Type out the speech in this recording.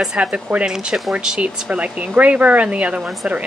Have the coordinating chipboard sheets for like the engraver and the other ones that are